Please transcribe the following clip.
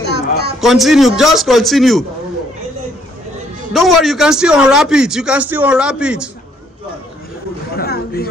Continue, just continue. Don't worry, you can still unwrap it. You can still unwrap it.